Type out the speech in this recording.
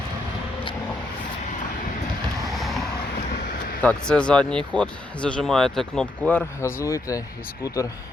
Так, це задній ход. Зажимаєте кнопку R, газуєте, і скутер.